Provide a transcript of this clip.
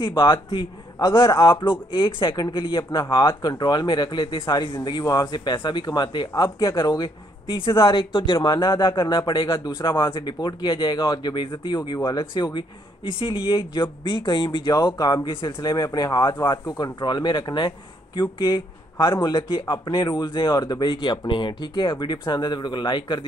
बात थी। अगर आप लोग एक सेकंड के लिए अपना हाथ कंट्रोल में रख लेते, सारी ज़िंदगी वहाँ से पैसा भी कमाते। अब क्या करोगे? 30,000 एक तो जुर्माना अदा करना पड़ेगा, दूसरा वहाँ से डिपोर्ट किया जाएगा और जो बेइज्जती होगी वो अलग से होगी। इसीलिए जब भी कहीं भी जाओ काम के सिलसिले में अपने हाथ वाथ को कंट्रोल में रखना है, क्योंकि हर मुल्क के अपने रूल्स हैं और दुबई के अपने हैं। ठीक है, वीडियो पसंद है तो वीडियो को लाइक कर।